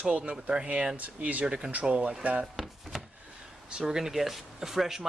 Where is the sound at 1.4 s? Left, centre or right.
Centre.